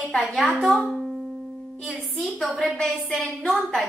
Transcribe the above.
È tagliato, il Si dovrebbe essere non tagliato.